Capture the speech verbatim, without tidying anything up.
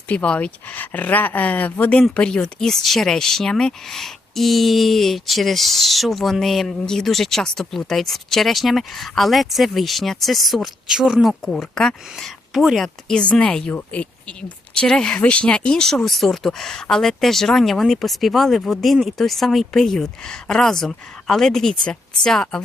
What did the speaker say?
Співають в один період із черешнями, і через що вони їх дуже часто плутають з черешнями, але це вишня, це сорт чорнокурка. Поряд із нею вишня іншого сорту, але теж рання, вони поспівали в один і той самий період разом. Але дивіться, ця